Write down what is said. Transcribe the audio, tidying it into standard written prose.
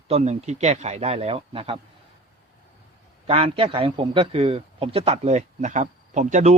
ต้นหนึ่งที่แก้ไขได้แล้วนะครับ การแก้ไขของผมก็คือผมจะตัดเลยนะครับ ผมจะดู